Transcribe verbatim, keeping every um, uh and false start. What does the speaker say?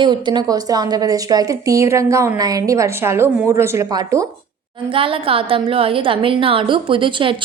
ఉత్తర కోస్తా ఆంధ్రప్రదేశ్లో అయితే తీవ్రంగా ఉన్నాయండి వర్షాలు మూడు రోజుల పాటు. బంగాళాఖాతంలో అయితే తమిళనాడు, పుదుచ్చేరి.